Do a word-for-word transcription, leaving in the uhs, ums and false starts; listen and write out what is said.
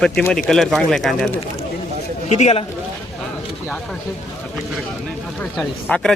पत्तीमध्ये colour चांगला आहे कांद्याला. किती गेला? अकराशे चाळीस. अकरा.